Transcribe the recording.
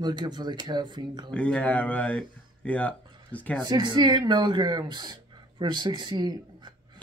Looking for the caffeine content. Yeah, right. Yeah. Just caffeine. 68 milligrams for 68.